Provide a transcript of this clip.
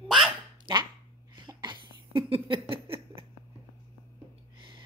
Ah.